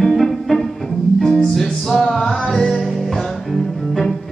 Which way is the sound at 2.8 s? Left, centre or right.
Centre.